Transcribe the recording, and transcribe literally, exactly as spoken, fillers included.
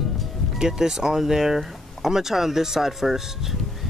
Get this on there. I'm gonna try on this side first.